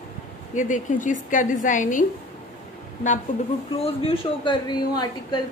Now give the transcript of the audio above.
ये देखें जी इसका डिजाइनिंग, मैं आपको बिल्कुल close view show कर रही हूँ आर्टिकल।